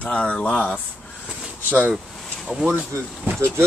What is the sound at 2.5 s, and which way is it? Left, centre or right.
Speech, right.